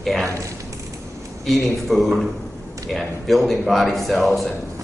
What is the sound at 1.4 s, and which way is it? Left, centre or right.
Speech, centre.